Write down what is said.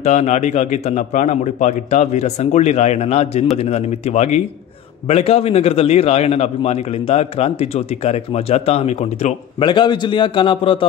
ನಾಡಿಗಾಗಿ ತನ್ನ ಪ್ರಾಣ ಮುಡಿಪಾಗಿಟ್ಟ ವೀರ ಸಂಗೊಳ್ಳಿ ರಾಯಣ್ಣನ ಜನ್ಮದಿನದ ನಿಮಿತ್ತವಾಗಿ ಬೆಳಗಾವಿ ನಗರದಲ್ಲಿ ರಾಯಣ್ಣನ ಅಭಿಮಾನಿಗಳಿಂದ ಕ್ರಾಂತಿ ಜ್ಯೋತಿ ಕಾರ್ಯಕ್ರಮ ಜಾಥಾ ಹಮ್ಮಿಕೊಂಡಿದ್ದರು. ಬೆಳಗಾವಿ ಜಿಲ್ಲೆಯ ಖಾನಾಪುರ.